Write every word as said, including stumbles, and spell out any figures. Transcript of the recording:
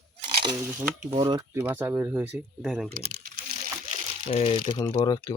এই দেখুন বড় একটি বাচ্চা বের হয়েছে, দেখেন এই দেখুন বড় একটি।